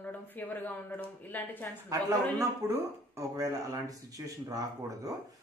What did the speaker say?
ఉండడం, ఫీవర్ గా ఉండడం, ఇలాంటి ఛాన్స్. అట్లా ఉన్నప్పుడు ఒకవేళ అలాంటి సిచ్యుయేషన్ రాకూడదు.